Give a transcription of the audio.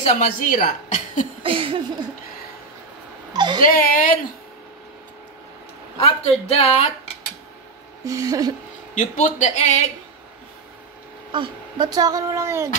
Sa masira. Then, after that, you put the egg. Ah, ba't sa akin walang egg?